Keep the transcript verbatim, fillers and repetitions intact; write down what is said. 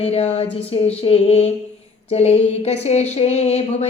രാജിശേഷേ ജലൈകശേഷേ. ഭുവ.